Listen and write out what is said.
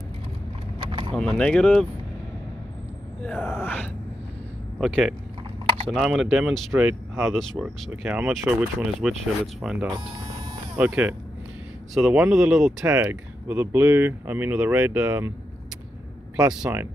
On the negative. Yeah. Okay, so now I'm going to demonstrate how this works. Okay, I'm not sure which one is which here. Let's find out. Okay, so the one with the little tag with a blue, I mean with a red plus sign.